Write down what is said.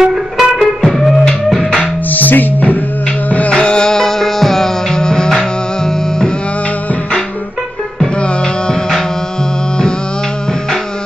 See ya.